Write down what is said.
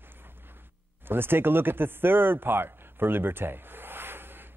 Let's take a look at the third part for Liberté.